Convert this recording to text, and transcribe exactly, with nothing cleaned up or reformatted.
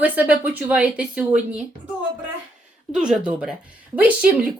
Ви себе почуваєте сьогодні? Добре. Дуже добре. Ви з чим лікуєтеся?